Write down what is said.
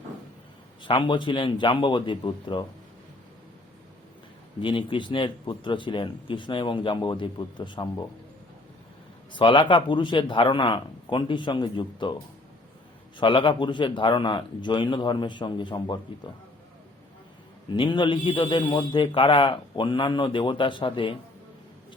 শাম্ব ছিলেন জাম্ববতীর পুত্র, যিনি কৃষ্ণের পুত্র ছিলেন। কৃষ্ণ এবং জাম্ববতীর পুত্র শাম্ব। শলাকা পুরুষের ধারণা কোনটির সঙ্গে যুক্ত? শলাকা পুরুষের ধারণা জৈন ধর্মের সঙ্গে সম্পর্কিত। নিম্নলিখিতদের মধ্যে কারা অন্যান্য দেবতার সাথে